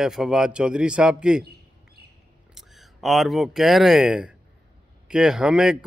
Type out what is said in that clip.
फवाद चौधरी साहब की, और वो कह रहे हैं कि हमें।